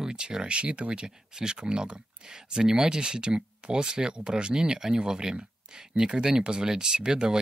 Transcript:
Рассчитывайте слишком много. Занимайтесь этим после упражнения, а не во время. Никогда не позволяйте себе давать